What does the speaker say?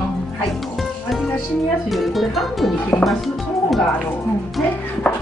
はい。味が染みやすいようにこれ半分に切ります。その方がね。